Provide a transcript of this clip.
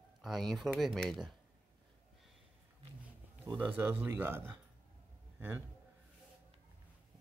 A infravermelha. Todas elas ligadas, né?